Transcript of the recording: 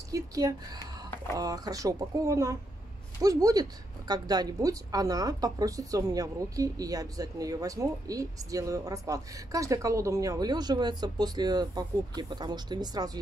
Скидке, хорошо упакована. Пусть будет, когда-нибудь она попросится у меня в руки, и я обязательно ее возьму и сделаю расклад. Каждая колода у меня вылеживается после покупки, потому что не сразу.